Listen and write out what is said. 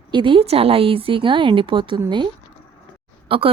ఇది చాలా ఈజీగా ఎండిపోతుంది. ఒక